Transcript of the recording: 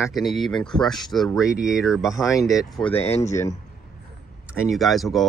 And it even crushed the radiator behind it for the engine. And you guys will go,